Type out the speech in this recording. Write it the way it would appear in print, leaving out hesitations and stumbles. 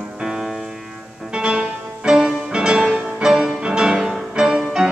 (no speech)